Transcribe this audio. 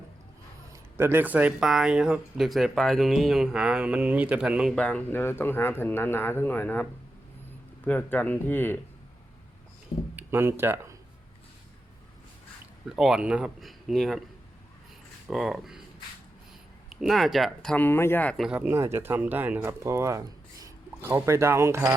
แต่เหล็กใส่ปลายนะครับเหล็กใส่ปลายตรงนี้ยังหา มันมีแต่แผ่นบางๆเดี๋ยวเราต้องหาแผ่นหนาๆสักหน่อยนะครับ เพื่อกันที่ มันจะ อ่อนนะครับ นี่ครับ ก็ น่าจะทำไม่ยากนะครับ น่าจะทำได้นะครับ เพราะว่า เขาไปดาวอังคาร